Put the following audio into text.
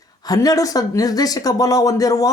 12 ನಿರ್ದೇಶಕ ಬಲ ಹೊಂದಿರುವ.